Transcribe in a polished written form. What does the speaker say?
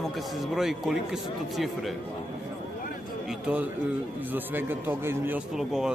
Kad se zbroji kolike su to cifre. I to, iza svega toga, između ostalog, ova